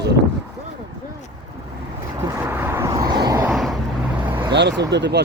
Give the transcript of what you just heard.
Зараз. Зараз ви будете бачити.